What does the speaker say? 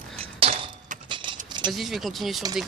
Vas-y, je vais continuer sur des